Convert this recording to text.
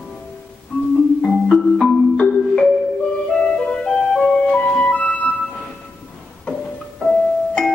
(no speech)